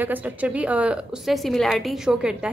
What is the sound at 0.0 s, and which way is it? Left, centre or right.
A woman's voice, centre.